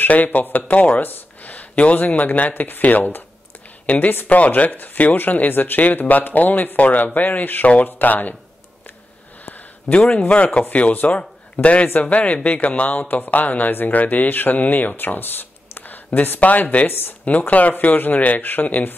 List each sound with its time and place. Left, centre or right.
0.0 s speech: left
9.8 s a man's voice: left